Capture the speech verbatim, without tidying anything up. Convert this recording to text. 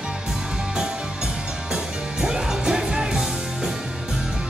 Come on, K K!